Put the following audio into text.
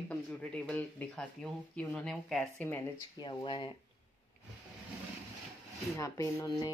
Computer table दिखाती हूँ कि उन्होंने वो कैसे मैनेज किया हुआ है। यहाँ पे इन्होंने।